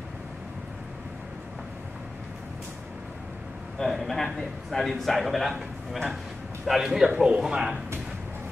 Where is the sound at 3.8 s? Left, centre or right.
Centre.